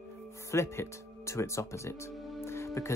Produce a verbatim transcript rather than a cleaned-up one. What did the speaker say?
Flip it to its opposite, because